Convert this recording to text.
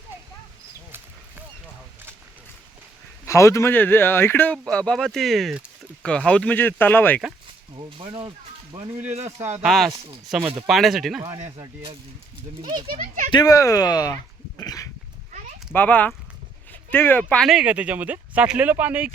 हौद म्हणजे इकडं बाबा ते हौद म्हणजे तलाव आहे का? हो, बनविलेला साधा हा, समजलं, पाण्यासाठी ना? पाण्यासाठी, या जमिनीच्या पाण्यासाठी. ते बाबा, ते पाणी आहे का त्याच्यामध्ये साठलेलं पाणी आहे?